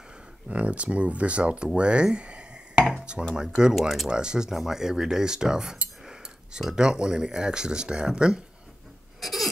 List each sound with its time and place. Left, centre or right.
0.5 s speech: right
9.2 s hiccup: centre